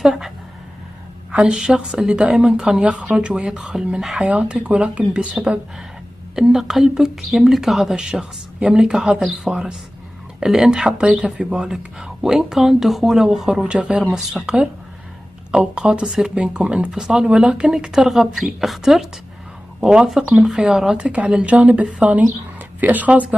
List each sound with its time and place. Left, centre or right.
0.0 s speech: centre
1.3 s speech: centre
4.3 s speech: centre